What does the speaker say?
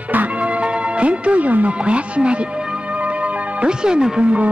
前頭葉の肥やしなり。ロシアの文豪。